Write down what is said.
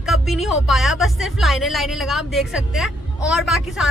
Makeup भी नहीं हो पाया, बस सिर्फ लाइनें लाइनें लगा, आप देख सकते हैं, और बाकी सारा।